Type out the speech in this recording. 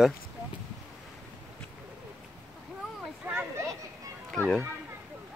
I can almost land it. Can you?